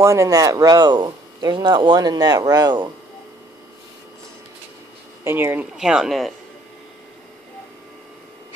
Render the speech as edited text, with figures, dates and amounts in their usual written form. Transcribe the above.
One in that row. There's not one in that row. And you're counting it.